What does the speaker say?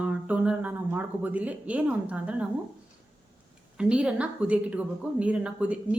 ಟೋನರ್ನ ನಾವು ಮಾಡ್ಕೋಬೋದು. ಇಲ್ಲಿ ಏನು ಅಂತ ಅಂದರೆ, ನಾವು ನೀರನ್ನು ಕುದಿಯೋಕೆ ಇಟ್ಕೋಬೇಕು. ನೀರನ್ನು ಕುದಿ.